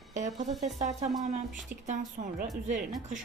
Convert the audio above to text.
Patatesler tamamen piştikten sonra üzerine kaşar